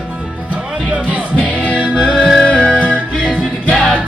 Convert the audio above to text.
Take this hammer, give to the